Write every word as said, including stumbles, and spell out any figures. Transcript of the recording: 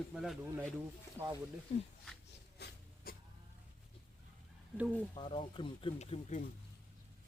มาแล้วดูไหนดูฟ้าบนดิ ดู ฟ้าร้องครึมครึมครึมครึม